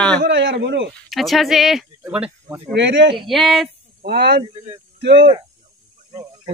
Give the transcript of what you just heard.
देखो ना यार, मोनू। अच्छा से। Ready? Yes. One, two.